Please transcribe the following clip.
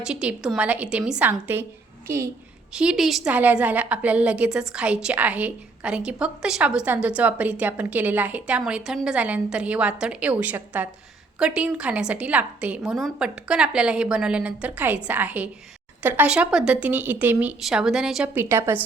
टीप तुम्हाला इथे मी सांगते की ही डिश झाल्या झाल्या आपल्याला लगेचच खायची आहे, कारण की फक्त शाबू तांदूळचा वापर इथे आपण केलेला आहे, त्यामुळे थंड झाल्यानंतर हे वातड येऊ शकतात, कठीण खाण्यासाठी लागते, म्हणून पटकन आपल्याला हे बनवल्यानंतर खायचं आहे. तर अशा पद्धतीने इथे मी साबुदाण्याच्या पिठापासून.